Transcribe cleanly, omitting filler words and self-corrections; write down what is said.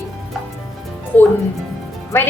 คุณไม่